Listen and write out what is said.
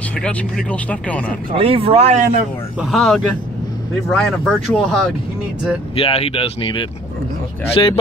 They got some pretty cool stuff going on. Leave Ryan a hug. Leave Ryan a virtual hug. He needs it. Yeah, he does need it. Okay, say